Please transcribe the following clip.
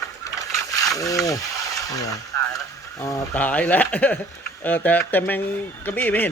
โอ้ เนี่ย ตายแล้ว อ๋อ ตายแล้ว แต่แมงกะบี้ไม่เห็น